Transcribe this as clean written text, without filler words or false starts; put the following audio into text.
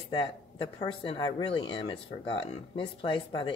That the person I really am is forgotten, misplaced by the